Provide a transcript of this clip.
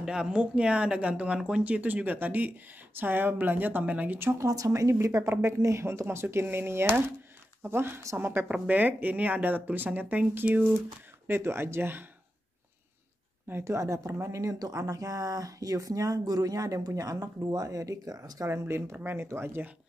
Ada muknya, ada gantungan kunci. Terus juga tadi saya belanja tambahin lagi coklat, sama ini beli paper bag nih untuk masukin ini ya. Apa? Sama paper bag. Ini ada tulisannya thank you. Udah itu aja. Nah, itu ada permen ini untuk anaknya Yufnya, gurunya ada yang punya anak dua, jadi sekalian beliin permen itu aja.